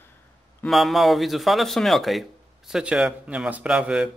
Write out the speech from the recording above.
Mam mało widzów, ale w sumie okej. Chcecie, nie ma sprawy.